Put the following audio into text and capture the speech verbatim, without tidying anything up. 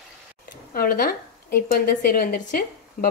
அவ்வளோதான். இப்போ இந்த சைடு வந்துருச்சு.